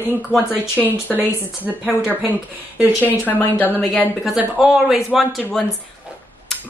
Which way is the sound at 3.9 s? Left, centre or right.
Centre.